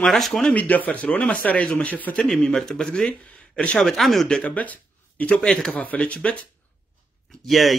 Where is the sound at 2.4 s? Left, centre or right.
Centre.